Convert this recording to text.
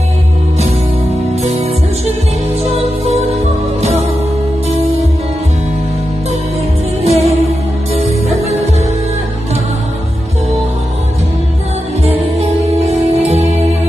就算你壯闊胸膛，不敵天氣，兩眼不白，都可懂得你。